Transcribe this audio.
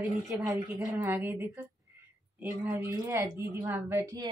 अभी नीचे भाभी के घर में आ गई। देखो एक भाभी है, दीदी वहाँ बैठी है।